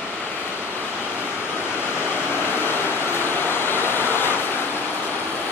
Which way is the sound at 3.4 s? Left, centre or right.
Left.